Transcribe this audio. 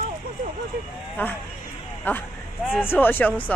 我过去，我过去。啊啊！指错凶手。